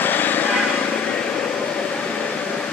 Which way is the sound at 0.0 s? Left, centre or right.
Left.